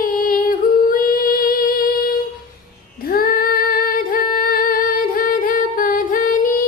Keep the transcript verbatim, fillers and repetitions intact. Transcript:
हुए। ध ध ध ध प ध नि।